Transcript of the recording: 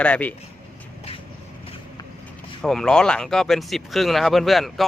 ก็ได้พี่ ครับผมล้อหลังก็เป็น10ครึ่งนะครับเพื่อนๆก็